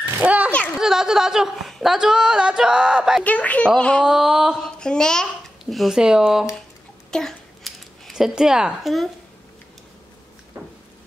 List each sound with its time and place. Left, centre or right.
0.0 s a sound: centre
0.7 s speech: centre
3.3 s speech: centre
4.0 s speech: centre
4.6 s a child's voice: centre
7.1 s a sound: centre